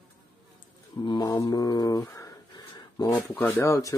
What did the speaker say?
M-am apucat de altceva.